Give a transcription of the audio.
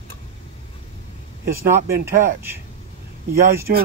It's not been touched. You guys doing